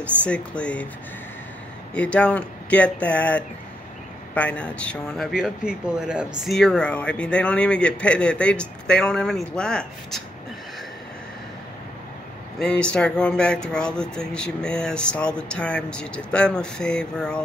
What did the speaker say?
Sick leave. You don't get that by not showing up. You have people that have zero. I mean, they don't even get paid. They don't have any left. Then you start going back through all the things you missed, all the times you did them a favor, all